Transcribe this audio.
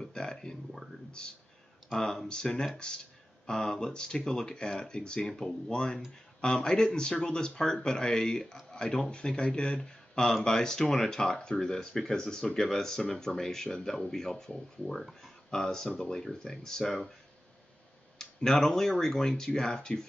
Put that in words. So next, let's take a look at example 1. I didn't circle this part, but I don't think I did. But I still want to talk through this because this will give us some information that will be helpful for some of the later things. So not only are we going to have to